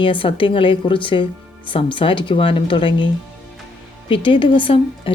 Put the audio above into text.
സത്യങ്ങളെക്കുറിച്ച് സംസാരിക്കുവാനും തുടങ്ങി. പിറ്റേ ദിവസം.